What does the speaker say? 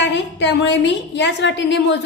आहे, त्यामुळे मी याच वाटीने मोजून.